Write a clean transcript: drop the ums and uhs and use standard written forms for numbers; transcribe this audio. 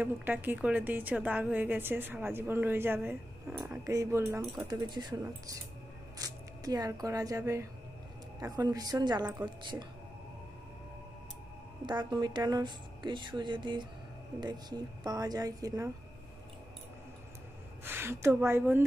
মুখটা কি করে দিয়েছো, দাগ হয়ে গেছে, সারা জীবন রয়ে যাবে। আগেই বললাম, কত কিছু শোনাচ্ছে, কি আর করা যাবে। এখন ভীষণ জ্বালা করছে। দাগ মেটানোর কিছু যদি দেখি পাওয়া যায় কি না। তো বাই বন্ধু।